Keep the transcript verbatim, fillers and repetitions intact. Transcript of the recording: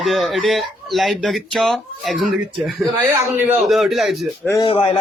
এটি লাইভ দেখিচ্ছ, একজন দেখিচ্ছে। ভাই, আগুন নিবে। ওটি লাগছে এ ভাই।